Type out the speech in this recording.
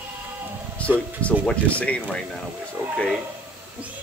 So what you're saying right now is, okay,